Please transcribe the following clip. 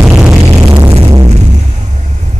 (no speech)